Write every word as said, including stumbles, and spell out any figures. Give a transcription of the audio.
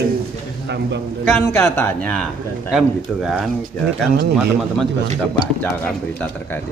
Tambang dan Kan katanya, kan begitu kan, ya kan semua teman-teman juga sudah baca kan berita terkait.